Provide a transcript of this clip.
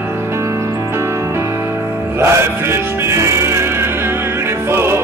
Life is beautiful.